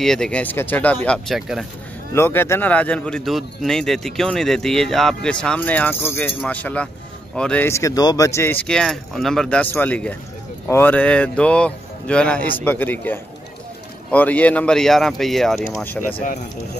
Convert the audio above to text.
ये देखें, इसका चड्डा भी आप चेक करें। लोग कहते हैं ना राजनपुरी दूध नहीं देती, क्यों नहीं देती? ये आपके सामने आंखों के माशाल्लाह। और इसके दो बच्चे इसके हैं और नंबर 10 वाली के, और दो जो है ना इस बकरी के हैं, और ये नंबर 11 पे ये आ रही है माशाल्लाह से।